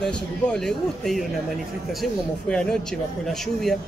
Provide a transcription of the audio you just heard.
Desocupado le gusta ir a una manifestación como fue anoche bajo la lluvia.